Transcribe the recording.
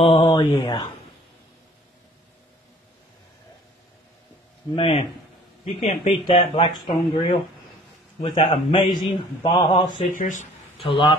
Oh yeah. Man, you can't beat that Blackstone Grill with that amazing Baja Citrus Tilapia.